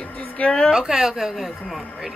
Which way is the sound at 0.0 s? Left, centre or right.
Left.